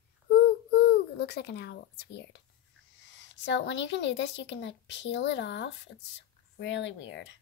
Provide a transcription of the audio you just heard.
Ooh, ooh, it looks like an owl. It's weird. So when you can do this, you can like peel it off. It's really weird.